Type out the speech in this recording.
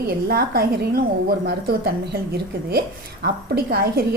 எல்லா காய்கறிகளும் ஒவ்வொரு மருத்துவத்தன்மைகள் இருக்குது. அப்படி காய்கறிகள்.